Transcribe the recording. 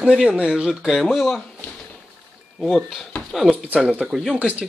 Обыкновенное жидкое мыло. Вот, оно специально в такой емкости.